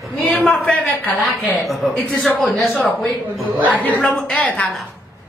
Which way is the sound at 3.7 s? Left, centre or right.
Centre.